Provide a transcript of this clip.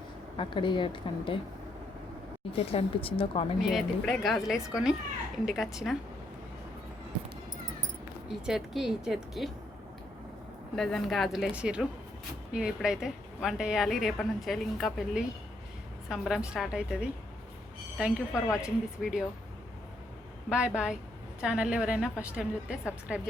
అక్కడి కంటే. మీకు ఎట్లా అనిపించిందో కామెంట్ చేయండి. నేనైతే ఇప్పుడే గాజులు వేసుకొని ఇంటికి వచ్చిన. ఈ చేతికి ఈ చేతికి డజన్ గాజులు వేసిర్రు. ఇక ఇప్పుడైతే వంట చేయాలి. రేపటి నుంచి వెళ్ళి ఇంకా పెళ్ళి సంబరం స్టార్ట్ అవుతుంది. Thank you for watching this video. Bye bye. Channel ఎవరైనా ఫస్ట్ టైం చూస్తే సబ్స్క్రైబ్.